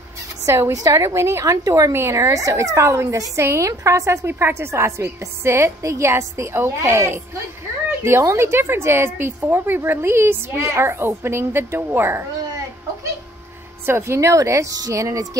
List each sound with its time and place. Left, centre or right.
0.5 s a woman's voice: right
13.8 s a woman's voice: right